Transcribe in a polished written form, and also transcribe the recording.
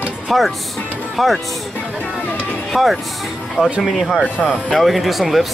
Hearts, hearts, hearts. Oh, too many hearts, huh? Now we can do some lip.